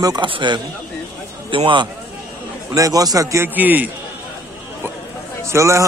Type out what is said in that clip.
Meu café, viu? Tem uma... O negócio aqui é que se eu levar.